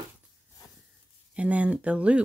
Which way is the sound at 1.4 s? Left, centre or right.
Right.